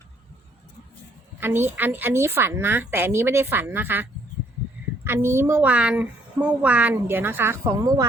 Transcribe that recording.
อันนี้ฝันนะ แต่อันนี้ไม่ได้ฝันนะคะ อันนี้เมื่อวานเดี๋ยวนะคะ ของเมื่อวาน